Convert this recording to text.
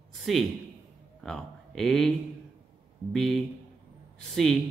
C. Oh, A, B, C.